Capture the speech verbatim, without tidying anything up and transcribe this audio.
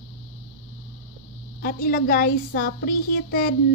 At ilagay sa preheated.